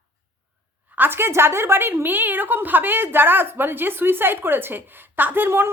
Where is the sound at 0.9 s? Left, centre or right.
Right.